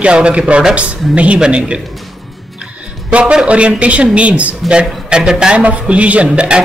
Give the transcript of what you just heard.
क्या होगा कि प्रोडक्ट्स नहीं बनेंगे। Proper orientation means that at the time of collision the